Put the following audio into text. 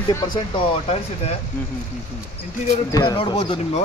90% tyres ಇದೆ. ಹ್ಞೂ ಹ್ಞೂ ಹ್ಞೂ ಹ್ಞೂ ಇಂಟೀರಿಯರ್ ಕೂಡ ನೋಡ್ಬೋದು ನಿಮ್ಮ.